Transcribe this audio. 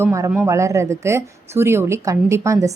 மரமோ வளர்கிறதுக்கு சூரிய ஒளி கண்டிப்பாக அந்த.